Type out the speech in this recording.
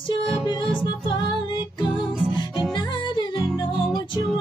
You abused my follicles, and I didn't know what you.